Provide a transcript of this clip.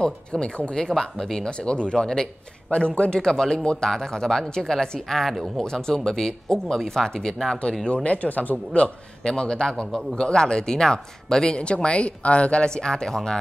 Thôi chứ mình không khuyến khích các bạn, bởi vì nó sẽ có rủi ro nhất định. Và đừng quên truy cập vào link mô tả tham khảo giá bán những chiếc Galaxy A để ủng hộ Samsung, bởi vì Úc mà bị phạt thì Việt Nam thôi thì donate cho Samsung cũng được, để mà người ta còn có gỡ gạc được tí nào. Bởi vì những chiếc máy Galaxy A tại Hoàng Hà.